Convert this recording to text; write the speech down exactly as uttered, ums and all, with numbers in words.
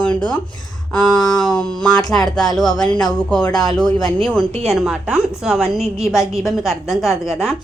మాట్లాడతాలు, అవన్నీ నవ్వుకోవడాలు ఇవన్నీ ఉంటాయి అనమాట. సో అవన్నీ గీబా గీబా మీకు అర్థం కాదు కదా.